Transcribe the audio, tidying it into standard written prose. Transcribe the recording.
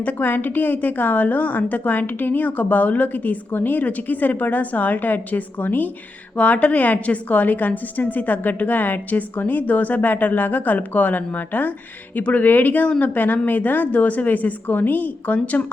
ఎంత క్వాంటిటీ అయితే కావాలో అంత క్వాంటిటీని ఒక బౌల్లోకి తీసుకొని రుచికి సరిపడా సాల్ట్ యాడ్ చేసుకొని వాటర్ యాడ్ చేసుకోవాలి. కన్సిస్టెన్సీ తగ్గట్టుగా యాడ్ చేసుకొని దోశ బ్యాటర్ లాగా కలుపుకోవాలన్నమాట. ఇప్పుడు వేడిగా ఉన్న పెనం మీద దోశ వేసేసుకొని కొంచెం.